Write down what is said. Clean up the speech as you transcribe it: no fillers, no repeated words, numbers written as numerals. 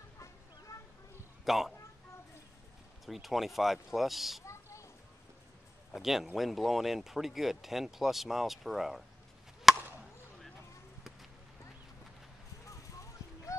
Gone. 325 plus. Again, wind blowing in pretty good, 10 plus miles per hour.